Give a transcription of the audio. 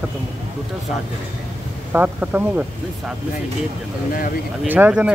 खत्म हो। टोटल 7 जने थे। 7 खत्म हो गए? नहीं, 7 में से एक जना अभी 6 जने।